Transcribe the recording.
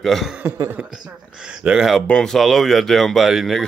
Y'all gonna have bumps all over your damn body, nigga.